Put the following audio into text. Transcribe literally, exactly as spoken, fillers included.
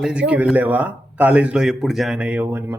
కాలేజీకి వెళ్ళావా? కాలేజీలో ఎప్పుడు జాయిన్ అయ్యావు అని.